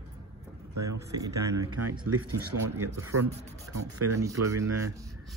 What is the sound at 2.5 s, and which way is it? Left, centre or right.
Speech, right.